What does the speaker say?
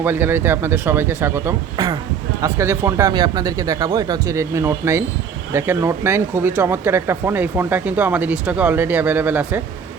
Mobile গ্যালারিতে আপনাদের সবাইকে স্বাগতম। আজকে যে ফোনটা আমি আপনাদেরকে দেখাবো এটা হচ্ছে Redmi Note 9। দেখেন, Note 9 খুবই চমৎকার একটা ফোন। এই ফোনটা কিন্তু আমাদের স্টকে অলরেডি অ্যাভেলেবেল আছে।